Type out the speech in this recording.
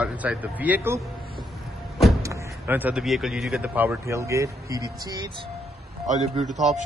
Inside the vehicle. Now inside the vehicle, you do get the power tailgate, heated seats, all your Bluetooth options.